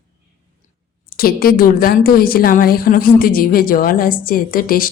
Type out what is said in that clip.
খেতে দুর্দান্ত হয়েছিল, আমার এখনও কিন্তু জিভে জল আসছে, এত টেস্টি।